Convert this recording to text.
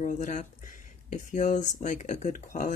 Roll it up. It feels like a good quality.